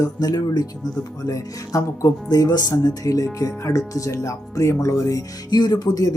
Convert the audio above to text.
നിലവിളിക്കുന്നത് പോലെ നമുക്കും ദൈവസന്നിധിയിലേക്ക് അടുത്തു ചെല്ലാം. പ്രിയമുള്ളവരെ, ഈ ഒരു പുതിയ